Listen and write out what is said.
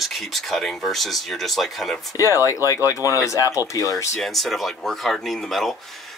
Keeps cutting versus you're just like kind of... Yeah, like one of those apple peelers. Yeah, instead of like work hardening the metal.